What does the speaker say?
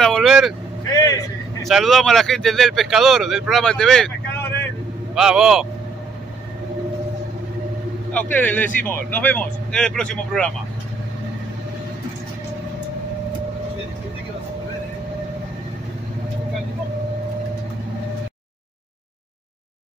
A volver? Sí. Saludamos a la gente del Pescador, del programa de TV. Vamos. A ustedes les decimos, nos vemos en el próximo programa.